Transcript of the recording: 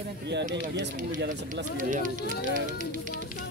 Iya, dia 10 jalan 11 dia. Iya.